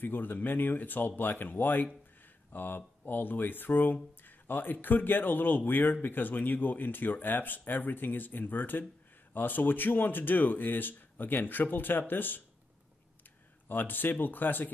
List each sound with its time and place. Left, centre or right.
0.0 s speech: left
13.7 s speech: left